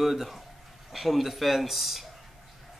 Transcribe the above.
Good home defense.